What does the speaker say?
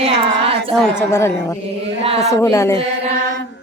श्रावणचं भरल्यावर कसं होऊ आले.